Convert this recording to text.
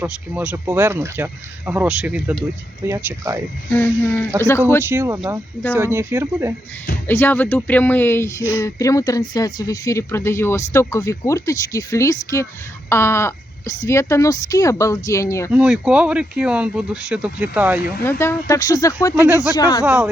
Трошки, може, повернуть, а гроші віддадуть. То я чекаю. Угу. А ти Заходь. получила, да? Да. Сьогодні ефір буде? Я веду пряму трансляцію в ефірі, продаю стокові курточки, фліски, а Света носки обалденні. Ну і коврики он буду ще доплітаю. Ну да. Так що заходьте, Мене дівчата. заказали.